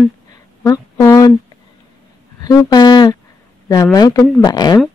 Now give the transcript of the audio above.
smartphone. Thứ ba là máy tính bảng.